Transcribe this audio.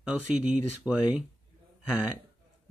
LCD display hat.